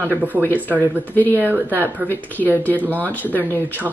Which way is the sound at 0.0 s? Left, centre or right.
Right.